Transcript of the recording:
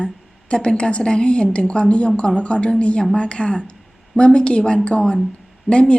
แต่เป็นการแสดงให้เห็นถึงความนิยมของละครเรื่องนี้อย่างมากค่ะ เมื่อไม่กี่วันก่อน ได้มี